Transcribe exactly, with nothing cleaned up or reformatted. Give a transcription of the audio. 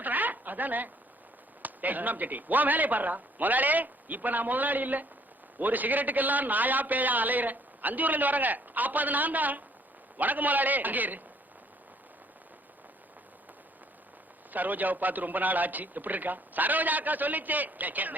அதானே. டேய் சுண்ணாம்பு சட்டி, உன் வேலையை பாருடா. முதலாளி. இப்ப நான் முதலாளி இல்ல. ஒரு சிகரெட்டுக்கெல்லாம் நாயா பேயா அலையிறேன். அந்தியூர்ல இருந்து வரேங்க. அப்ப அது நான் தான். வணக்கம் முதலாளி. அங்கே இரு. சரோஜாவை பார்த்து ரொம்ப நாள் ஆச்சு, எப்படி இருக்கா? சரோஜா அக்கா சொல்லிச்சு. டேய், சே,